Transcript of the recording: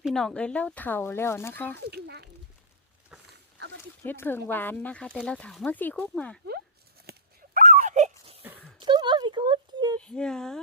พี่น้องเอ้ยเล่าเถาแล้วนะคะ เฮ็ดเพิงหวานนะคะ แต่เราเถามาสิคุกมา Guck mal, wie groß die ist. Ja.